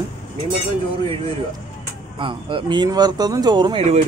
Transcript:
മീൻ വറുത്തതും ചോറും 70 രൂപ. ആ, മീൻ വറുത്തതും ചോറും 70.